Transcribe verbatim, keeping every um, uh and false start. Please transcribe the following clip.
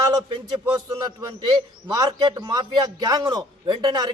పెంచి పోస్తున్నటువంటి market mafia గ్యాంగ్ను వెంటనే.